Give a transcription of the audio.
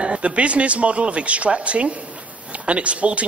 The business model of extracting and exporting.